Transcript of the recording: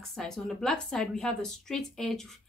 Side. So on the black side, we have the straight edge.